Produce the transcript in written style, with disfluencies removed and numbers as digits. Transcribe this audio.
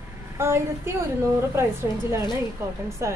1100 price റേഞ്ചിലാണ് ഈ cotton.